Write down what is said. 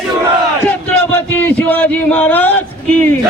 छत्रपती शिवाजी महाराज की.